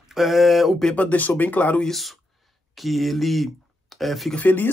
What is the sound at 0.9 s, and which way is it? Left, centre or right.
Speech, left.